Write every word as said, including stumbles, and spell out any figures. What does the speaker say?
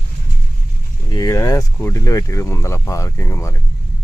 ఈడనే స్కూటీలో పెట్టారు ముందర పార్కింగ్ మరి.